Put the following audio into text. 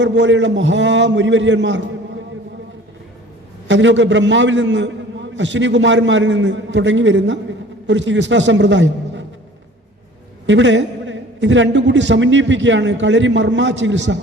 പോലെയുള്ള മഹാമുനിവര്യന്മാർ, അതിനൊക്കെ ബ്രഹ്മാവിൽ നിന്ന് അശ്വിനി കുമാരന്മാരിൽ നിന്ന് തുടങ്ങി വരുന്ന ഒരു ചികിത്സാ സമ്പ്രദായം. ഇവിടെ ഇത് രണ്ടും കൂടി സമന്വയിപ്പിക്കുകയാണ് കളരി മർമ്മ ചികിത്സ.